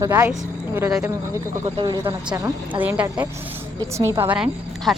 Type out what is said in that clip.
So guys, ఈరోజు అయితే మీ ముందుకు ఒక కొత్త వీడియోతో వచ్చాను. అదేంటంటే it's me power and.